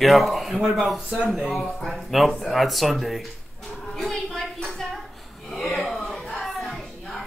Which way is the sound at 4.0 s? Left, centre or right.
Centre.